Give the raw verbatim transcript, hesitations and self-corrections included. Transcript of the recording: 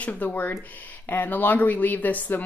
Of the word. And the longer we leave this, the